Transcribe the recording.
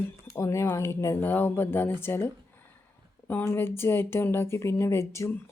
ഒന്നേ വാങ്ങിയിട്ടുണ്ടായിരുന്നു. അതാവുമ്പോൾ എന്താണെന്ന് വെച്ചാൽ non veg item ഉണ്ടാക്കി പിന്നെ വെജും.